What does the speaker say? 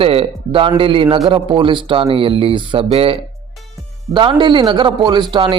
ದಾಂಡೇಲಿ ನಗರ police ಠಾಣೆಯಲ್ಲಿ ಸಭೆ. ದಾಂಡೇಲಿ ನಗರ police ಠಾಣೆ.